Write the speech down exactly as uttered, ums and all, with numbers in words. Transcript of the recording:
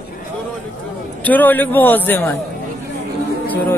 To'rt oylik bo'g'oz demak. To'rt.